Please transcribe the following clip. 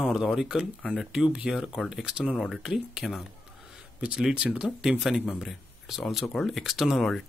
Or the auricle, and a tube here called external auditory canal, which leads into the tympanic membrane. It's also called external auditory.